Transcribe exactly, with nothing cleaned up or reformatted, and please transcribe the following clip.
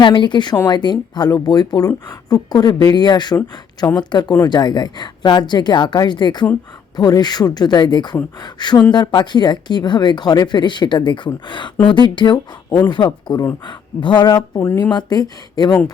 ফ্যামিলিকে সময় দিন, ভালো বই পড়ুন, টুক করে বেরিয়ে আসুন চমৎকার কোনো জায়গায়। রাত জেগে আকাশ দেখুন, ভোরের সূর্যোদয় দেখুন, সন্ধ্যার পাখিরা কীভাবে ঘরে ফেরে সেটা দেখুন, নদীর ঢেউ অনুভব করুন। ভরা পূর্ণিমাতে এবং।